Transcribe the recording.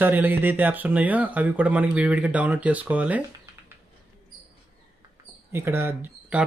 ఇలా ఏదైతే యాప్స్ ఉన్నాయో అవి కూడా మనకి విడివిడిగా డౌన్లోడ్ చేసుకోవాలి. ఇక్కడ.